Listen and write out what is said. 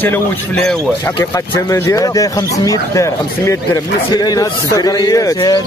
تلوث في الهواء. شحال كيبقى الثمن ديالها؟ هذا 500 درهم. 500 درهم. بالنسبة لهاد الصدريات.